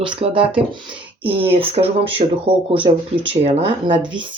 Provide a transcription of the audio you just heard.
Складати. І скажу вам, що духовку вже включила на 200.